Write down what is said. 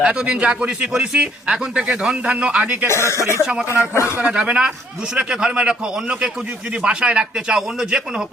এতদিন যা করেছি করেছি, এখন থেকে ধন ধান্য আদিকে খরচ করে ইচ্ছা মতন আর খরচ করা যাবে না। দুসরাকে ঘর মে রাখো, অন্যকে যদি বাসায় রাখতে চাও, অন্য যে কোনো হোক।